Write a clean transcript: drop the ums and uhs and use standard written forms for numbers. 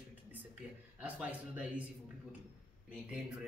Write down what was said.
To disappear. That's why it's not that easy for people to maintain.